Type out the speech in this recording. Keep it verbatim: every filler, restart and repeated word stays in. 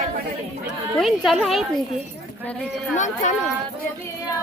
होईन, चालू आहेत ना ते. मग चालू.